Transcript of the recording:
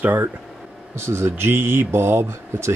Start. This is a GE bulb. It's a